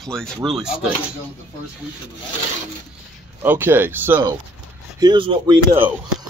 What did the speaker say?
Place really stinks. Okay, so here's what we know.